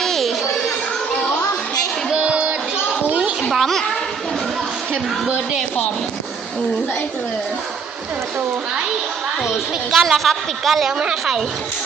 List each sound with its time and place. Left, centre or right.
0.0 s music: centre
2.0 s child singing: centre
3.1 s a sound: centre
3.5 s a woman's voice: centre
9.4 s a woman's voice: centre